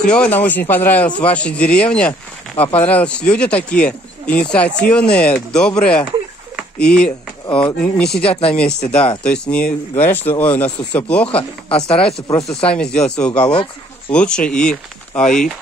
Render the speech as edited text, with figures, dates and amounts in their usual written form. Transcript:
Клево, нам очень понравилась ваша деревня. Понравились люди такие инициативные, добрые и не сидят на месте, да. То есть не говорят, что ой, у нас тут все плохо, а стараются просто сами сделать свой уголок лучше и